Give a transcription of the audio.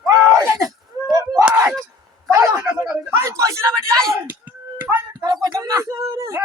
ওই, ওই, ওই, কইছি না বেটি, এই। এই, কইছিলাম না।